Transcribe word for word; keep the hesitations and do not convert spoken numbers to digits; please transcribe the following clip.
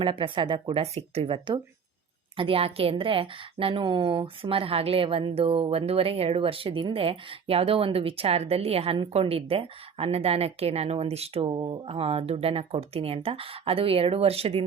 ಪ್ರಸಾದ ಕೂಡ ಸಿಕ್ತು ಇವತ್ತು. ಅದು ಯಾಕೆ ಅಂದರೆ, ನಾನು ಸುಮಾರು ಆಗಲೇ ಒಂದು ಒಂದೂವರೆ ಎರಡು ವರ್ಷದ ಹಿಂದೆ ಯಾವುದೋ ಒಂದು ವಿಚಾರದಲ್ಲಿ ಅಂದ್ಕೊಂಡಿದ್ದೆ, ಅನ್ನದಾನಕ್ಕೆ ನಾನು ಒಂದಿಷ್ಟು ದುಡ್ಡನ್ನು ಕೊಡ್ತೀನಿ ಅಂತ. ಅದು ಎರಡು ವರ್ಷದಿಂದ.